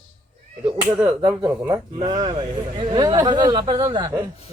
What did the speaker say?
এটা উঠাতে জানতো না তো না? না ভাই। লাপার।